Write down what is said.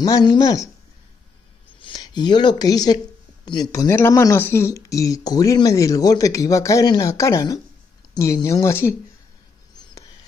Más ni más. Y yo lo que hice es poner la mano así y cubrirme del golpe que iba a caer en la cara, ¿no? Y aún así.